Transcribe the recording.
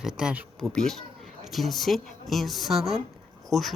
Kıyafetler bu bir. İkincisi insanın hoşuna.